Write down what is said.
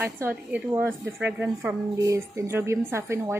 I thought it was the fragrance from this Dendrobium Saffin White.